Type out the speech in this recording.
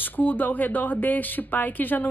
Escudo ao redor deste, Pai, que já não